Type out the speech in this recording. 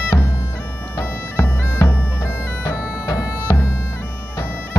(no speech)